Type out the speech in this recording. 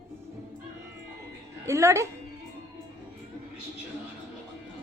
ಇಲ್ಲಿ ನೋಡಿ.